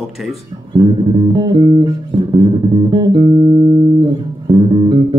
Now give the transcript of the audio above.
Octaves.